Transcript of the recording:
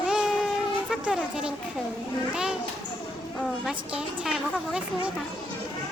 사토루 드링크인데 맛있게 잘 먹어보겠습니다.